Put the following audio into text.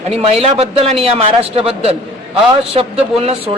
आणि महिलाबद्दल आणि या महाराष्ट्राबद्दल अशब्द बोलणं सोड.